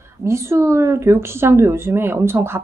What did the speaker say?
미술 교육 시장도 요즘에 엄청